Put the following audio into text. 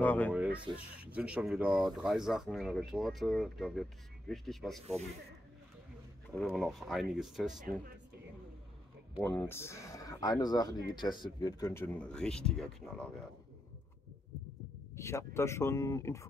Neues. Es sind schon wieder 3 Sachen in der Retorte. Da wird richtig was kommen. Da werden wir noch einiges testen. Und eine Sache, die getestet wird, könnte ein richtiger Knaller werden. Ich habe da schon Info.